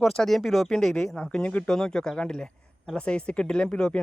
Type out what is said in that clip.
കുറച്ചധികം പിലോപ്പി ഉണ്ടെങ്കിൽ നമുക്ക് ഇനി കിട്ടുമോ നോക്കി നോക്കാം. കണ്ടില്ലേ, നല്ല സൈസ് കിട്ടില്ല പിലോപ്പി.